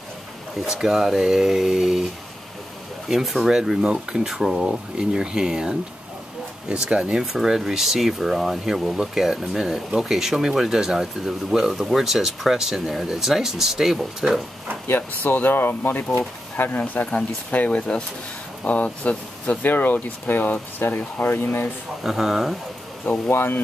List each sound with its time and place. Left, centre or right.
0.7 s speech: centre
3.1 s speech: centre
7.3 s speech: centre
14.9 s speech: left
22.0 s speech: centre
23.3 s speech: left